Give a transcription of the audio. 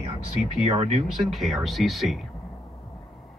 On CPR News and KRCC.